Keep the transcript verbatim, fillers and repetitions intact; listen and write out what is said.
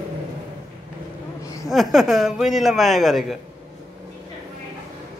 बहिनीलाई माया गरेको।